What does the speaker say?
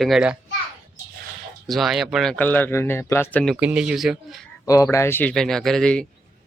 ટંગાડ્યા. જો અહીંયા પણ કલર ને પ્લાસ્ટરનું કરી નાખ્યું છે. ઓ આપણે આશીષભાઈના ઘરે જઈ.